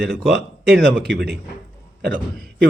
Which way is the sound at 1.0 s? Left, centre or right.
Right.